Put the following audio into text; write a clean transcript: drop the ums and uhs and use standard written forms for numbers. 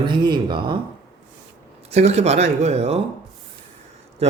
행위인가? 생각해봐라 이거예요. 자,